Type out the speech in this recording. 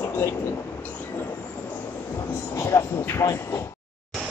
That feels fine.